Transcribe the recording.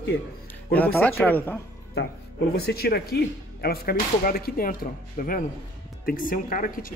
Quê? Quando Ela tá lacrada, tá? Tá. Quando você tira aqui, ela fica meio folgada aqui dentro, ó. Tá vendo? Tem que ser um cara que